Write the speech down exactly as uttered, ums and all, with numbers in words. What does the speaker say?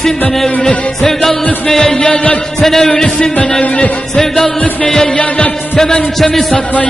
Ben evli, sevdallık neye yarar? Sen evlisin ben evli, sevdallık neye yarar? Kemençemi satmayın.